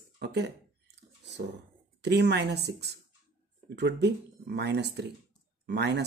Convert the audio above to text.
Okay, so 3 minus 6, it would be minus 3, minus.